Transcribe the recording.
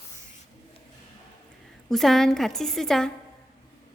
우산 같이 쓰자.